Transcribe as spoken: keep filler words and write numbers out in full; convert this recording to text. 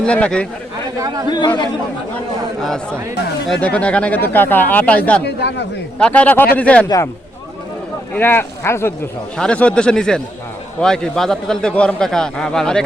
কিনলেন নাকি? আচ্ছা, এই দেখুন এখানে কিন্তু কাকা আটাই দান। কাকা এটা কত নিছেন? দাম এরা সাড়ে চোদ্দশো। সাড়ে চোদ্দশো নিছেন। কয় কি বাজার তো তাহলে তো গরম কাকা। হ্যাঁ, বাজার। আর।